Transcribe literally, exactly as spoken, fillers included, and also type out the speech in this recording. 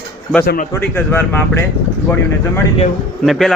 બસ હમણાં થોડીક જ વારમાં આપણે ગોળીઓને જમાડી લેવું ને પેલા.